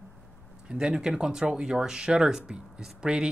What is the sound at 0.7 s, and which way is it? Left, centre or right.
Speech, centre.